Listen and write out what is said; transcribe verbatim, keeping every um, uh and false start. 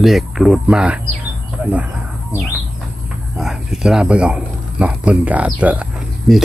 เลขหลุดมา เนาะ อ่าพิจารณาเบิ่งเอาเนาะเพิ่นก็อาจจะมี